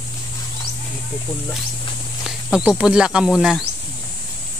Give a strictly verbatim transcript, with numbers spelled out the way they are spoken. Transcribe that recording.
Magpupunla. Magpupunla ka muna.